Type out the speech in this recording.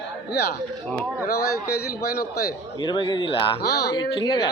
ఇవా 20 కేజీలు పైన వస్తాయి. 20 కేజీలా? ఇవి చిన్నవే.